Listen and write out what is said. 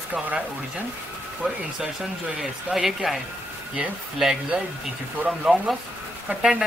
इसका हो रहा है ओरिजिन और इंसर्शन जो है इसका ये क्या है, ये flexor digitorum longus का टेंडन।